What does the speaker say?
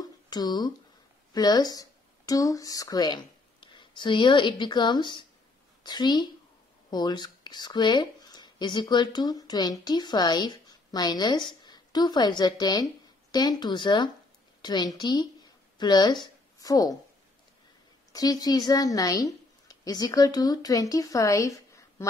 2 plus 2 square. So here it becomes 3 whole square is equal to 25 minus 2 5s are 10, 10 2s are 20 plus 4. 3 3s are 9 is equal to 25.